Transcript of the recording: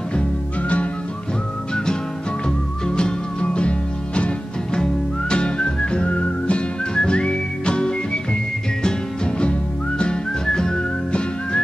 (no speech)